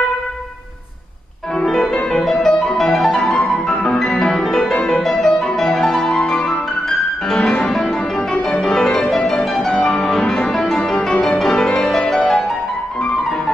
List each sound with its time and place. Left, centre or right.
1.8 s music: left
2.3 s music: centre
4.7 s music: left
5.0 s music: centre